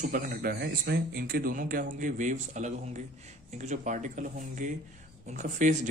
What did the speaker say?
Superconductor है, इसमें इनके दोनों क्या होंगे, वेव्स अलग होंगे, इनके जो पार्टिकल होंगे उनका फेस।